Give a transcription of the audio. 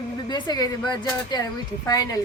બેસી ગઈ હતી, બસ જો અત્યારે ઉઠી ફાઇનલી.